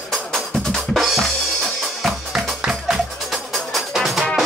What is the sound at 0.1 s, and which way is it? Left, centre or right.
Drum, centre.